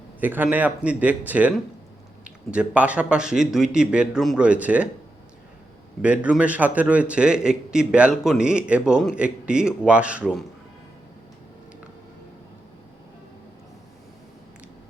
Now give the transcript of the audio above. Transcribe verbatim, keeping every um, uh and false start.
এখানে আপনি দেখছেন যে পাশাপাশি দুইটি বেডরুম রয়েছে। বেডরুমের সাথে রয়েছে একটি ব্যালকনি এবং একটি ওয়াশরুম।